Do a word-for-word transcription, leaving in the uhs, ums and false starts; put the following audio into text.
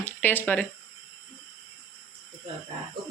Taste பாரு.